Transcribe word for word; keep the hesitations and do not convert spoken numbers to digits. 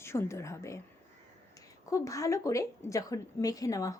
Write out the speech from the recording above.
সুন্দর হবে। খুব ভালো করে যখন মেখে নেওয়া।